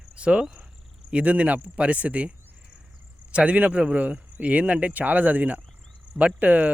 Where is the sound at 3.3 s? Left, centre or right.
Right.